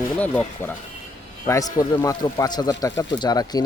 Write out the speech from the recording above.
Lock করা। Price পড়বে মাত্র 5000 টাকা। তো যারা কিনা।